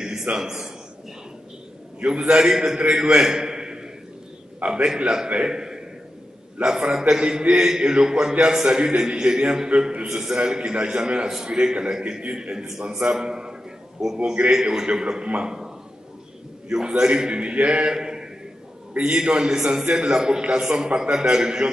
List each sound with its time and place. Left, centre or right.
0.0 s a sound: centre
2.0 s a man's voice: right
4.6 s a man's voice: right
4.8 s a man's voice: right
16.6 s a man's voice: centre
17.9 s a sound: centre
18.9 s a man's voice: right